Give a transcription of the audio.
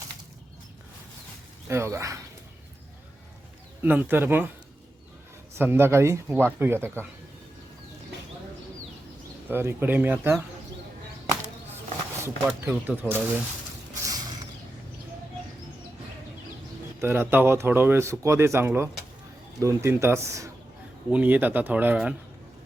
हे बघा, नंतर मग संध्याकाळी वाटूया त्याका. तर इकडे मी आता सुपात ठेवतो थोडा वेळ. तर आता हो थोडा वेळ सुकव दे चांगलो, 2-3 तास. ऊन येत आता थोड्या वेळान.